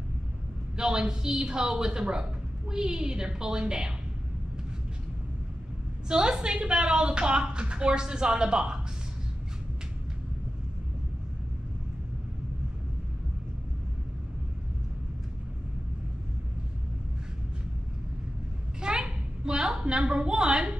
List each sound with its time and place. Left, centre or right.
0.7 s a woman's voice: centre
6.0 s a woman's voice: centre
18.8 s a sound: right